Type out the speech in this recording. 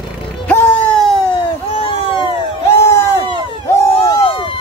Hey! Hey! Hey!